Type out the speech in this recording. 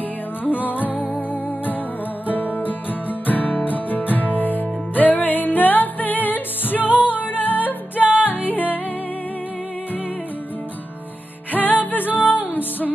Alone. And there ain't nothing short of dying half as lonesome.